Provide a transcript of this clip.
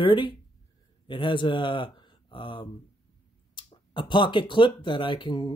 It has a pocket clip that I can